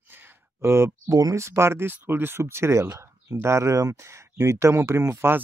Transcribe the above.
Bun, mi se pare destul de subțirel, dar ne uităm în primă fază.